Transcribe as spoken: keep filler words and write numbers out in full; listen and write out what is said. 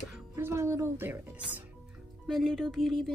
Where's my little, there it is. My little beauty.